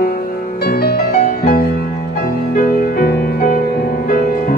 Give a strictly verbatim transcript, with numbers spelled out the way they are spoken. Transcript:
(no speech)